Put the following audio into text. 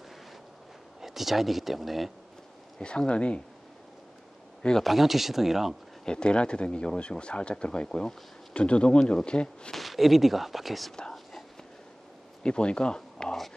디자인이기 때문에 상단이 여기가 방향 지시등이랑 데이라이트 등이 이런 식으로 살짝 들어가 있고요. 전조등은 이렇게 LED가 박혀 있습니다. 이 보니까.